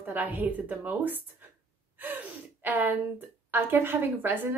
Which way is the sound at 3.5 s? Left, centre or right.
Right.